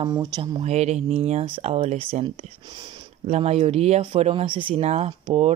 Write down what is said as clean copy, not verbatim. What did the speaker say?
Muchas mujeres, niñas, adolescentes. La mayoría fueron asesinadas por